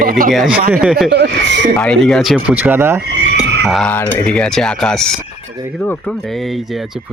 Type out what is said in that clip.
এদিকে আছে, আর এদিকে আছে ফুচকাদা, আর এদিকে আছে আকাশ। দেখি দেবো একটু। এই যে আছে।